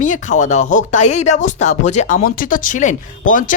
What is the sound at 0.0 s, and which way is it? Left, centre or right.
Speech, left.